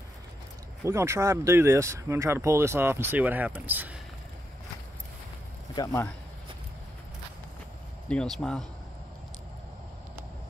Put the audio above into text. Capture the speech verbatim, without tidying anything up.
We're gonna try to do this. We're gonna try to pull this off and see what happens. I got my, you gonna smile?